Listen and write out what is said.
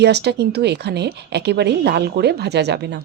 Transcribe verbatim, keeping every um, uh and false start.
পেঁয়াজটা কিন্তু এখানে একেবারেই লাল করে ভাজা যাবে না।